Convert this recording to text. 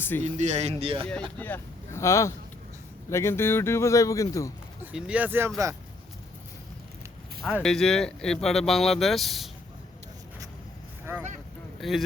India India. হ্যাঁ, এটা কিন্তু ইউটিউবে যাইবো কিন্তু। ইন্ডিয়া আছে আমরা। এই যে এই পারে বাংলাদেশ, এই।